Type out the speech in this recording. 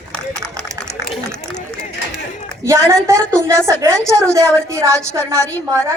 यानंतर तुमच्या सगळ्यांच्या हृदयावरती राज करणारी मराठी.